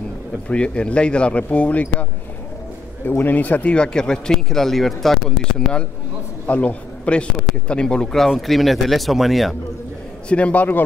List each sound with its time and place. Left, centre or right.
0.5 s speech: centre
3.1 s speech: left; by 5.2 s centre
6.4 s speech: left
8.3 s speech: centre
10.2 s speech: left